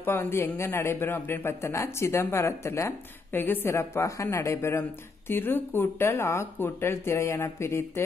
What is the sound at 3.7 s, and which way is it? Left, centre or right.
Speech, left.